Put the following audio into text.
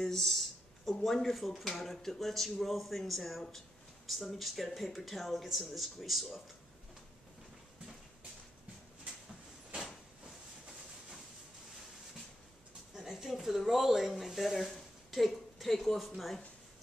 Is a wonderful product. It lets you roll things out. So let me just get a paper towel and get some of this grease off. And I think for the rolling, I better take off my